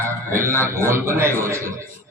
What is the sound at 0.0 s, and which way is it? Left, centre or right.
A man's voice, right.